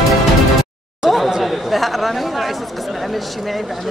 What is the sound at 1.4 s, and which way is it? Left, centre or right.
Speech, centre.